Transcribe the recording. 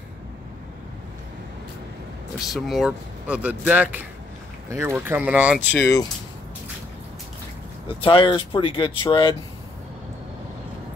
There's some more of the deck. And here we're coming on to the tires, pretty good tread.